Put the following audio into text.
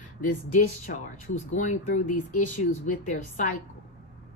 This discharge, who's going through these issues with their cycle.